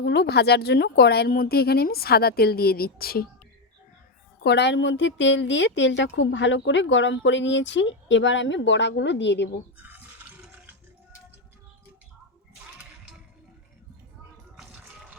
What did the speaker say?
গুলো ভাজার জন্য কড়াইয়ের মধ্যে এখানে আমি সাদা তেল দিয়ে দিচ্ছি। কড়াইয়ের মধ্যে তেল দিয়ে তেলটা খুব ভালো করে গরম করে নিয়েছি। এবার আমি বড়াগুলো দিয়ে দেব।